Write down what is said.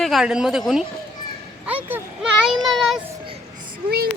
Garden मध्ये कोणी? आई, मला स्विंग.